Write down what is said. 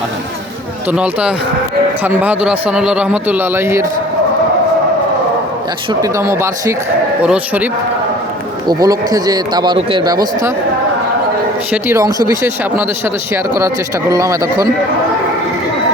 তো নলতা খান বাহাদুর আহসানুল্লাহ রহমতুল্লাহ আলাইহির 61তম বার্ষিক ও রোজ শরীফ উপলক্ষে যে তাবারুকের ব্যবস্থা, সেটির অংশবিশেষ আপনাদের সাথে শেয়ার করার চেষ্টা করলাম এতক্ষণ।